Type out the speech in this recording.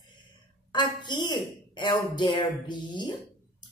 Aqui é o there be.